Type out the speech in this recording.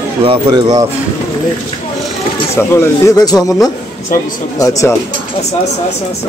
बाप रे बाप। ये बैग सब हमर ना? सब। अच्छा।